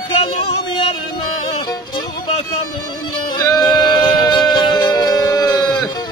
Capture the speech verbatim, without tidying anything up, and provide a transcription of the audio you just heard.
Bakalım yarına, dur bakalım yarına.